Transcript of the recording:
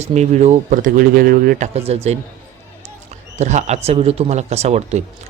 मी video प्रत्येक वेळी वेगळे वेगळे टाकत जात जाईन. तर हा आजचा व्हिडिओ तुम्हाला कसा वाटतोय?